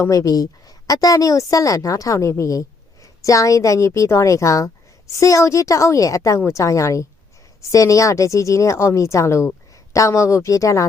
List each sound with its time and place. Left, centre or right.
0.0 s a woman's voice: left